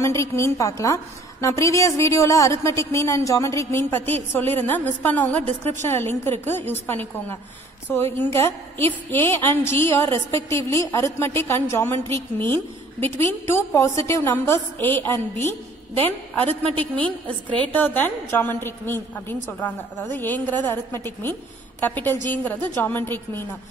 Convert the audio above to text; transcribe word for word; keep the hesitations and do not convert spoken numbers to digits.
Geometric மீன் பார்க்கலாம். நான் previous வீடியோவில் arithmetic mean and geometric mean பற்றி சொல்லியிருந்தேன். மிஸ் பண்ணவங்க டிஸ்கிரிப்ஷனில் லிங்க் இருக்கு, யூஸ் பண்ணிக்கோங்க. ஸோ இங்கே if A and G are respectively arithmetic and geometric mean between two positive numbers A and B, then arithmetic mean is greater than geometric mean அப்படின்னு சொல்றாங்க. அதாவது ஏங்கிறது arithmetic மீன், capital ஜிங்கிறது geometric மீன்.